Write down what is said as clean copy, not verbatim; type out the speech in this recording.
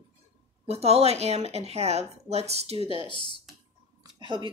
With all I am and have, let's do this. I hope you